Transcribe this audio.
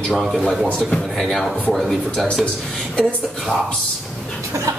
Drunk and like wants to come and hang out before I leave for Texas. And it's the cops.